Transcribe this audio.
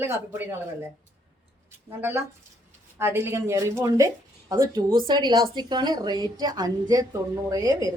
കാപ്പിപ്പൊടി കളറല്ലേ? കണ്ടല്ലോ, അടിയിലിങ്ങനെ ഞെറിവുണ്ട്. അത് to side elastic ആണ്. റേറ്റ് 590 വരും.